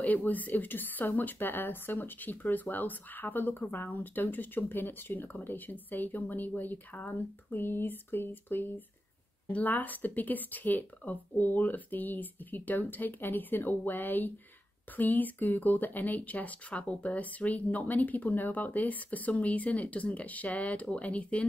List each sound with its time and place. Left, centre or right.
0.0 s a woman's voice: left
7.5 s a woman's voice: left